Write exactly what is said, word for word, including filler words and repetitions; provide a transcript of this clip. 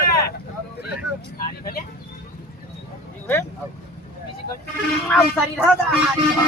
હારી ભલે. એવું એમ? બીજી કોઈ? આ ઉતારી રહ્યો.